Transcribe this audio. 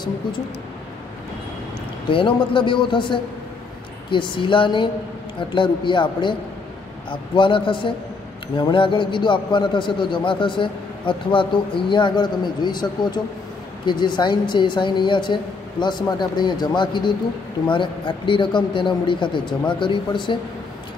મૂકું છું. તો એનો મતલબ એવો થશે કે શીલાને આટલા રૂપિયા આપણે આપવાના થશે. મેં હમણાં આગળ કીધું, આપવાના થશે તો જમા થશે, અથવા તો અહીંયા આગળ તમે જોઈ શકો છો કે જે સાઇન છે એ સાઇન અહીંયા છે, પ્લસ માટે આપણે અહીંયા જમા કીધું હતું, તો મારે આટલી રકમ તેના મૂડી ખાતે જમા કરવી પડશે.